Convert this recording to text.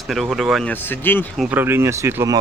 Регулювання сидінь, управління світлом.